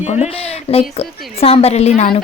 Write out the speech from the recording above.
ಅಂದ್ಕೊಂಡು ಲೈಕ್ ಸಾಂಬಾರಲ್ಲಿ ನಾನು.